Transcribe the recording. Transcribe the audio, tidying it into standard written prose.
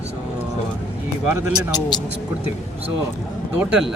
So ಈ ವಾರದಲ್ಲೇ ನಾವು ಮುಗಿಸ್ಕೊಡ್ತೀವಿ. So total.